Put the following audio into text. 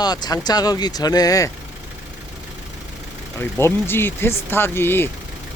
장착하기 전에 먼지 테스트하기.